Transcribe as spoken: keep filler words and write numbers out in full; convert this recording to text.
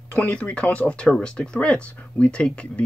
twenty-three counts of terroristic threats. We take the